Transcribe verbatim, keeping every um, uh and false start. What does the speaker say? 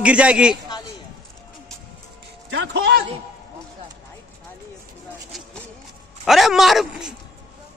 गिर जाएगी। अरे मार।